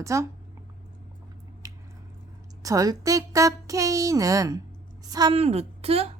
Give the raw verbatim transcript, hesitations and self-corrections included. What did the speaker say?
거죠? 절대값 k는 삼 루트.